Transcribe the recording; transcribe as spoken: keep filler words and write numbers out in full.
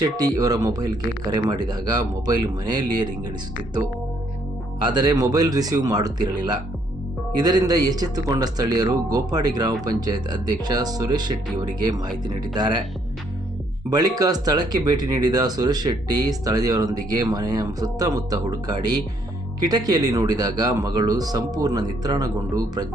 ಶೆಟ್ಟಿ ಇವರ ಮೊಬೈಲ್ಗೆ ಕರೆ ಮಾಡಿದಾಗ ಮೊಬೈಲ್ ಮನೆಯಲ್ಲಿಯೇ ರಿಂಗಣಿಸುತ್ತಿತ್ತು. ಆದರೆ ಮೊಬೈಲ್ ರಿಸೀವ್ ಮಾಡುತ್ತಿರಲಿಲ್ಲ. ಇದರಿಂದ ಎಚ್ಚೆತ್ತುಕೊಂಡ ಸ್ಥಳೀಯರು ಗೋಪಾಡಿ ಗ್ರಾಮ ಪಂಚಾಯತ್ ಅಧ್ಯಕ್ಷ ಸುರೇಶ್ ಶೆಟ್ಟಿಯವರಿಗೆ ಮಾಹಿತಿ ನೀಡಿದ್ದಾರೆ. ಬಳಿಕ ಸ್ಥಳಕ್ಕೆ ಭೇಟಿ ನೀಡಿದ ಸುರೇಶ್ ಶೆಟ್ಟಿ ಸ್ಥಳೀಯರೊಂದಿಗೆ ಮನೆಯ ಸುತ್ತಮುತ್ತ ಹುಡುಕಾಡಿ ಕಿಟಕಿಯಲ್ಲಿ ನೋಡಿದಾಗ ಮಗಳು ಸಂಪೂರ್ಣ ನಿತ್ರಾಣಗೊಂಡು ಪ್ರಜ್ಞೆ.